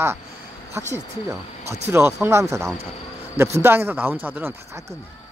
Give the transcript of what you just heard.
확실히 틀려. 거칠어. 성남에서 나온 차들. 근데 분당에서 나온 차들은 다 깔끔해.